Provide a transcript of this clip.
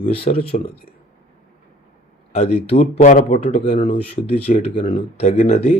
విసరుచున్నది. అది తూర్పార పట్టుటకైనను శుద్ధి చేయుటకైనను తగినది.